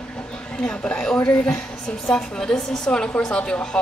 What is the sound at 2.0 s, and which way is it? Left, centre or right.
A woman's voice, centre.